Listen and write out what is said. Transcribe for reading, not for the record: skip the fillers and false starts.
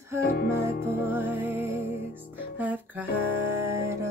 Heard my voice, I've cried.